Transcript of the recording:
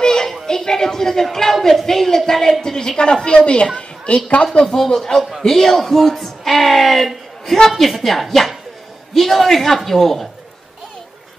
Meer. Ik ben natuurlijk een clown met vele talenten, dus ik kan nog veel meer. Ik kan bijvoorbeeld ook heel goed een grapje vertellen. Ja, wie wil er een grapje horen?